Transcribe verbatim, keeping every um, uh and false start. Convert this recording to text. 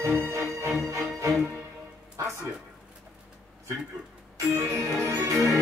Asia. Cinco.